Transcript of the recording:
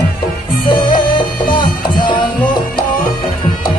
Sing tak jaluk.